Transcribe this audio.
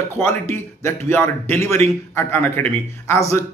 Quality that we are delivering at Unacademy. As a